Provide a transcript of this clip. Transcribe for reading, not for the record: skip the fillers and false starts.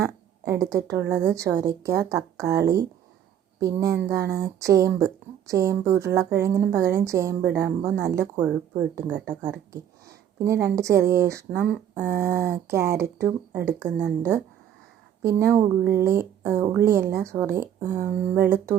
എടുത്തിട്ടുള്ളത് ചൊരയ്ക്ക, തക്കാളി, പിന്നെ എന്താണ് ചേമ്പ്. ഉരുളക്കിഴങ്ങിന് പകരം ചേമ്പിടുമ്പോൾ നല്ല കൊഴുപ്പ് കിട്ടും കേട്ടോ കറിക്ക്. പിന്നെ രണ്ട് ചെറിയ കഷ്ണം ക്യാരറ്റും എടുക്കുന്നുണ്ട്. പിന്നെ ഉള്ളിയല്ല, സോറി, വെളുത്തുള്ളി.